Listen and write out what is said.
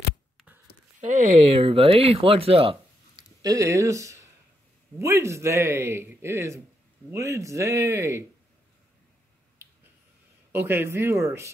Hey everybody, what's up? It is Wednesday. It is Wednesday. Okay, viewers.